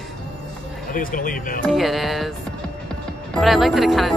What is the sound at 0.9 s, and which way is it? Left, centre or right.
Speech, left.